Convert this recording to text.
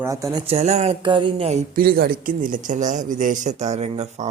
കൂടാതെ തന്നെ ചില ആൾക്കാർ ഇനി IPL കളിക്കുന്നില്ല, ചില വിദേശ താരങ്ങൾ.